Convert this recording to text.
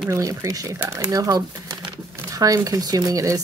Really appreciate that. I know how time consuming it is.